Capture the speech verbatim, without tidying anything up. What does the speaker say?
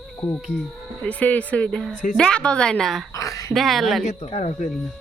কো কি? সেই ছবি দেখা সেই দেখা তো যায় না, দেখা এলানি। তো। কারা কইল না।